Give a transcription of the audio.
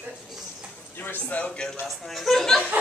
You were so good last night.